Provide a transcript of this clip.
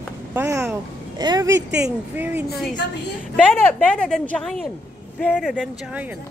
Wow, everything very nice. Better than Giant. Better than Giant.